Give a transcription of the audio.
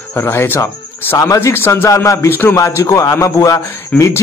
रहेछ। सामाजिक सञ्जालमा विष्णु माझीको आमा बुवा।